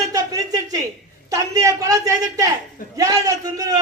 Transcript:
பிரிச்சிருச்சு, தந்தைய கொலை செய்துட்டேன். ஏன் சுந்தர?